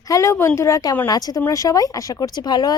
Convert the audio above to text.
Hello বন্ধুরা, কেমন আছো তোমরা সবাই? আশা করছি ভালো।